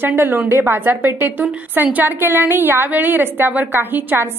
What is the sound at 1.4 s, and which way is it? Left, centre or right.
Speech, right.